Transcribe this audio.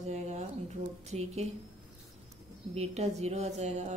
जाएगा √3 के, बीटा 0 आ जाएगा।